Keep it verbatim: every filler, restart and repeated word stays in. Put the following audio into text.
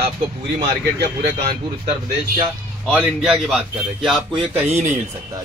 आपको पूरी मार्केट क्या, पूरे कानपुर, उत्तर प्रदेश क्या, ऑल इंडिया की बात कर रहे हैं कि आपको ये कहीं नहीं मिल सकता।